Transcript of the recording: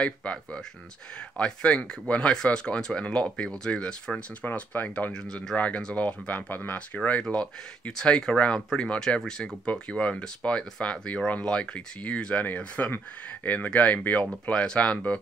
Paperback versions. I think when I first got into it, and a lot of people do this, for instance, when I was playing Dungeons and Dragons a lot and Vampire the Masquerade a lot, you take around pretty much every single book you own, despite the fact that you're unlikely to use any of them in the game beyond the player's handbook.